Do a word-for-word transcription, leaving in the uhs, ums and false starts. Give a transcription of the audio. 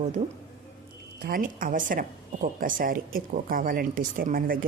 కానీ అవసరం ఒక్కొక్కసారి ఎక్కువ కావాలనిపిస్తే మన దగ్గర.